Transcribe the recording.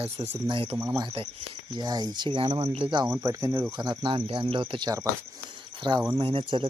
सुचत नाही, तुम्हाला माहीत आहे. जे आईची गाणं म्हणलं, जाऊन पटकन दुकानात अंडे आणलं होतं चार पाच. श्रावण महिन्यात चलत.